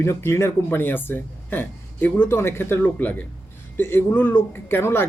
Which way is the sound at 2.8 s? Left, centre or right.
Left.